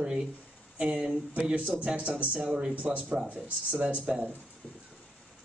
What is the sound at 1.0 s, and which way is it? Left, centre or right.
Speech, centre.